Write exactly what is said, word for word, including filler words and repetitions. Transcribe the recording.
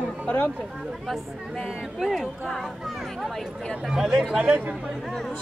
आराम से। बस मैं बच्चों का उन्होंने इनवाइट किया था।